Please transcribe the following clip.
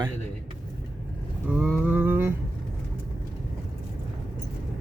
เลย